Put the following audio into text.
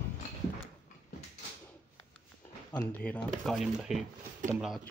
अंधेरा कायम रहे तमराज।